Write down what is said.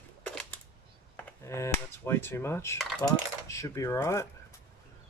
And that's way too much, but should be alright.